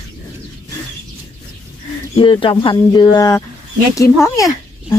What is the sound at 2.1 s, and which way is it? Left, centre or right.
A child's voice, left.